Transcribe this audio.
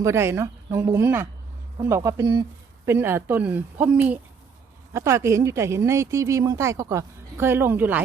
บ่ได้เนาะน้องบุ๋มน่ะเพิ่นบอกว่าเป็นต้นพรมมิ อาต้อยก็เห็นอยู่จ้ะเห็นในทีวีเมืองไทยเขาก็เคยลงอยู่หลาย